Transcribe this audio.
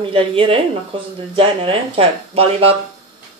Lire, una cosa del genere, cioè valeva.